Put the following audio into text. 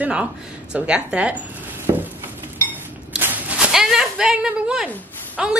Off. So we got that. And that's bag number one. Only.